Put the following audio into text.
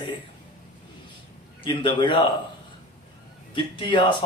இந்த விழா வித்தியாச.